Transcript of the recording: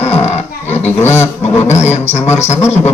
Jadi gelap menggoda, yang samar-samar juga.